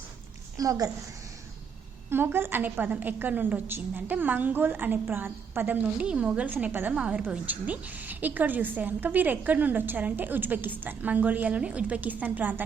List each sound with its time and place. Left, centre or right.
0.5 s a woman's voice: right
2.0 s a woman's voice: right
6.1 s a woman's voice: centre
6.9 s a woman's voice: centre